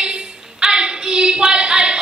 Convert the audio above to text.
Unequal and